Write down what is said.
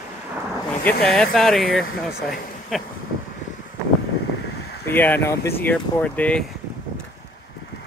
Gonna get the F out of here. No, sorry. But yeah, no, busy airport day.